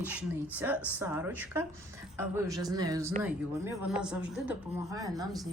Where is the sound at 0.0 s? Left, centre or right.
Centre.